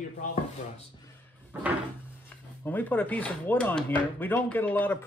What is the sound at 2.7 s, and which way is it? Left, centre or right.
Speech, left.